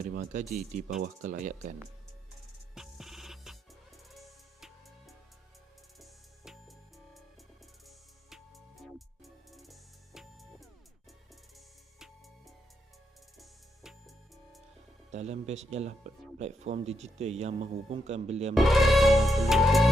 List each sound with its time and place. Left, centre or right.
0.0 s speech: right
2.7 s music: centre
13.8 s music: centre
15.1 s speech: right
18.5 s speech: centre